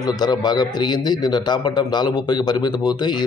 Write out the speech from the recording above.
ధర బాగా పెరిగింది. నిన్న top and top 4.30కి పరిమితమవుతే ఈ